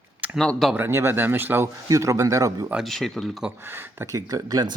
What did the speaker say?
No dobra, nie będę myślał, jutro będę robił, a dzisiaj to tylko takie ględzenie.